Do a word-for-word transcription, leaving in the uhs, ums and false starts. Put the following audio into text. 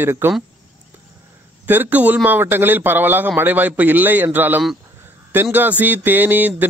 இருக்கும். தெற்கு உள் மாவட்டங்களில் பரவலாக மழை வாய்ப்பு இல்லை என்றாலும் தென்காசி, தேனி,